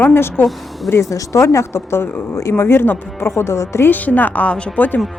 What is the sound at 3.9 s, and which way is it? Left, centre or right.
Speech, left.